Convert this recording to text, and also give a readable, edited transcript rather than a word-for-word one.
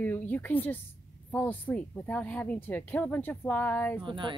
You can just fall asleep without having to kill a bunch of flies. Oh, nice.